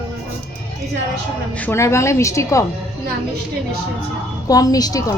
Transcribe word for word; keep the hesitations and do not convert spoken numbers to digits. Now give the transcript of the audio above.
এই যে আড়াইশো গ্রাম। সোনার বাংলায় মিষ্টি কম? না, মিষ্টি বেশি আছে। কম মিষ্টি কম।